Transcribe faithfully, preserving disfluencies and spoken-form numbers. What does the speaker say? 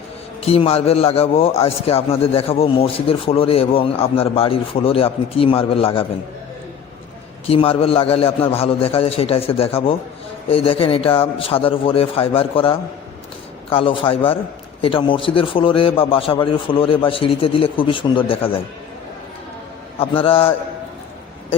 কি মার্বেল লাগাবো আজকে আপনাদের দেখাবো। মসজিদের ফ্লোরে এবং আপনার বাড়ির ফ্লোরে আপনি কি মার্বেল লাগাবেন, কি মার্বেল লাগালে আপনার ভালো দেখা যায় সেটা আজকে দেখাবো। এই দেখেন, এটা সাদার উপরে ফাইবার করা, কালো ফাইবার। এটা মসজিদের ফ্লোরে বা বাসা বাড়ির ফ্লোরে বা সিঁড়িতে দিলে খুবই সুন্দর দেখা যায়। আপনারা।